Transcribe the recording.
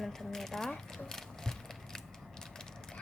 됩니다.